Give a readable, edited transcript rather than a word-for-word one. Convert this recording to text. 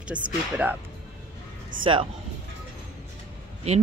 To scoop it up. So, in